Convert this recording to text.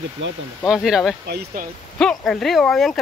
De plátano. Vamos a ir a ver. Ahí está. El río va bien.